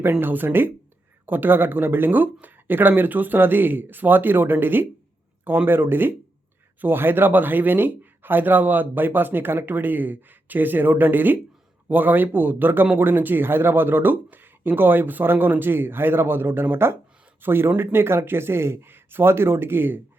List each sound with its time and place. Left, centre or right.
0.0 s speech: right